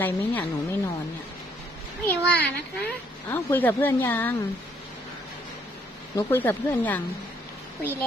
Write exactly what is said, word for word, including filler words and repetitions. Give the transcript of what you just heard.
อะไรไหมเนี่ยหนูไม่นอนเนี่ย ไม่ว่านะคะ เอ้าคุยกับเพื่อนยัง หนูคุยกับเพื่อนยัง คุย